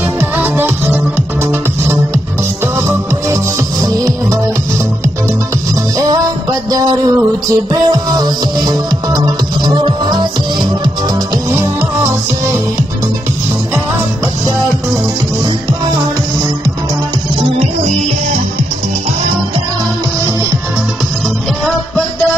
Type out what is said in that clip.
Надо, чтобы быть счастливой. Я подарю тебе розы, розы и мимозы. Я подарю тюльпаны, милые дамы. Я подарю.